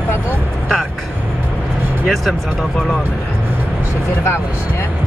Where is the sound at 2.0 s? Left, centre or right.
Centre.